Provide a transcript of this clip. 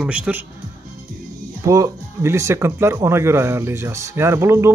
Bu millisecondlar ona göre ayarlayacağız. Yani bulunduğumuz